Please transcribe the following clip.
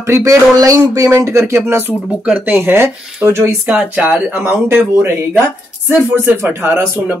Prepaid online payment करके अपना suit book करते हैं तो जो इसका चार्ज अमाउंट है वो रहेगा सिर्फ और सिर्फ 1890।